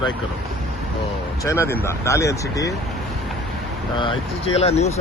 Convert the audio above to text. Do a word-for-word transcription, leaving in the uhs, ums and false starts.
Vehicle ಚೈನಾದಿಂದ ಡಾಲಿಯನ್ city. ಇತ್ತೀಚೆಗೆಲ್ಲ news.